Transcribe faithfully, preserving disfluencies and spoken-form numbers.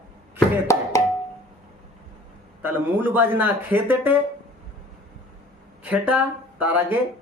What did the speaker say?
খেতেটে। তাহলে মূল বাজনা খেতেটে, খেটা, তার আগে।